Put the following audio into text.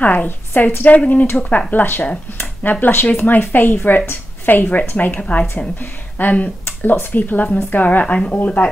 Hi, so today we're going to talk about blusher. Now blusher is my favourite, favourite makeup item. Lots of people love mascara. I'm all about